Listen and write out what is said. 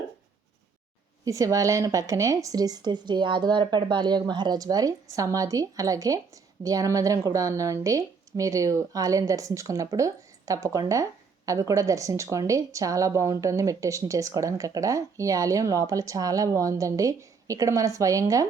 ఈ శివాలయాన్ని పక్కనే శ్రీ శ్రీ శ్రీ ఆదివారపేట బాలయోగి మహారాజ్ వారి సమాధి, అలాగే ధ్యాన మందిరం కూడా ఉన్నామండి. మీరు ఆలయం దర్శించుకున్నప్పుడు తప్పకుండా అవి కూడా దర్శించుకోండి. చాలా బాగుంటుంది మెడిటేషన్ చేసుకోవడానికి అక్కడ. ఈ ఆలయం లోపల చాలా బాగుందండి. ఇక్కడ మన స్వయంగా.